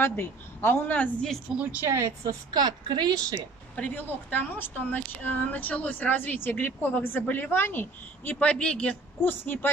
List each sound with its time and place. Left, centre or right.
0.0 s speech: left
1.6 s a woman's voice: centre
1.9 s a woman's voice: right
2.5 s a woman's voice: right
3.7 s speech: centre
9.2 s speech: left